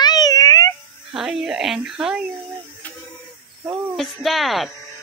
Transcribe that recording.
Higher. Higher and higher. Oh, what's that?